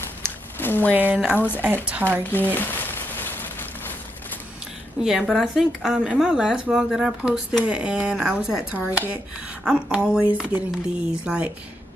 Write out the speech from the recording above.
When I was at Target. Yeah, but I think in my last vlog that I posted and I was at Target, I'm always getting these. Like,